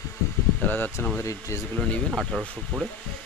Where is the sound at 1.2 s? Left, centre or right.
Left.